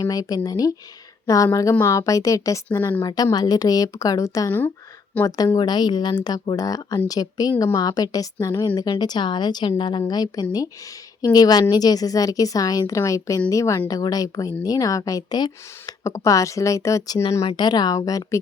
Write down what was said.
అయిపోయిందని నార్మల్గా మాప్ అయితే ఎట్టేస్తున్నాను అనమాట. మళ్ళీ రేపు కడుగుతాను మొత్తం కూడా ఇల్లంతా కూడా అని చెప్పి ఇంకా మాప్ పెట్టేస్తున్నాను. ఎందుకంటే చాలా చండాలంగా అయిపోయింది. ఇంక ఇవన్నీ చేసేసరికి సాయంత్రం అయిపోయింది, వంట కూడా అయిపోయింది. నాకైతే ఒక పార్సిల్ అయితే వచ్చిందనమాట, రావు గారి.